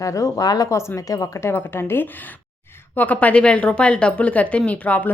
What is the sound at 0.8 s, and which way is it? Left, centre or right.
Speech, left.